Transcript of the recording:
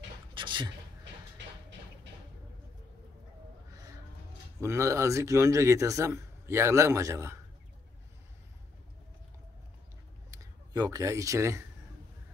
Çık çık. Bunları azıcık yonca getirsem yerler mi acaba? Yok ya, içeri.